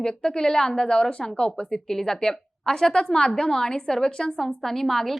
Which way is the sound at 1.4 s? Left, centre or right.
Left.